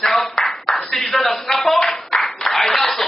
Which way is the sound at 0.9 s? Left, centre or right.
Centre.